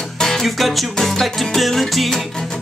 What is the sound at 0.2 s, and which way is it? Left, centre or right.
Music, centre.